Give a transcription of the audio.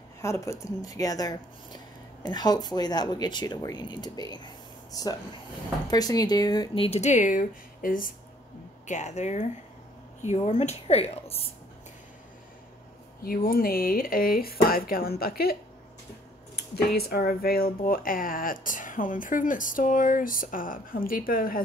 how to put them together, and hopefully that will get you to where you need to be. So, first thing you need to do is gather your materials. You will need a 5-gallon bucket. These are available at home improvement stores. Home Depot has